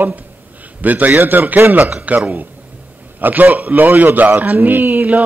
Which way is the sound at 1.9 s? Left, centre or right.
Right.